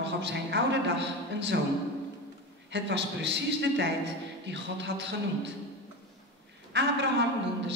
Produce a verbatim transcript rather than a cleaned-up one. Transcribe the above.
Nog op zijn oude dag een zoon. Het was precies de tijd die God had genoemd. Abraham noemde.